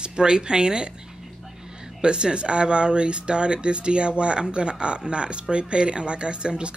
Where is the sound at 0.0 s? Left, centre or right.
Right.